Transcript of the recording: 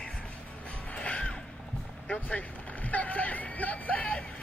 Not safe. Not safe. Not safe.